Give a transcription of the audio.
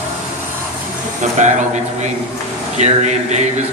The battle between Gary and Dave is